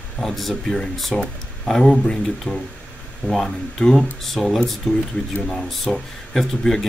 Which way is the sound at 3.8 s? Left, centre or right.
Centre.